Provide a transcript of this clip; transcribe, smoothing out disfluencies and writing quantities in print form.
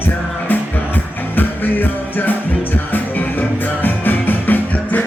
ไม่ยอมจะพูดจาตกลงกัน